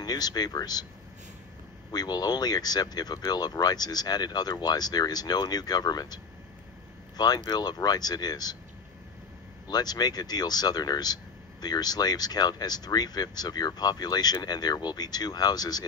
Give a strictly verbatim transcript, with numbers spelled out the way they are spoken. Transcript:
Newspapers. We will only accept if a Bill of Rights is added, otherwise there is no new government. Fine, Bill of Rights it is. Let's make a deal, Southerners, the your slaves count as three-fifths of your population and there will be two houses in